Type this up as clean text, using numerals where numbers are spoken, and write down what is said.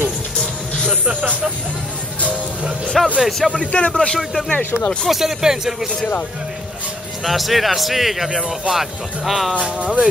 Salve, siamo di Telebrasciolo International. Cosa ne pensa di questa serata? Stasera sì che abbiamo fatto. Ah,